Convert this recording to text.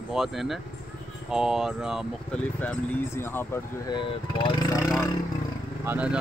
बहुत इन है और मुख्तलिफ़ फैमिलीज़ यहाँ पर जो है बहुत ज़्यादा आना जाना।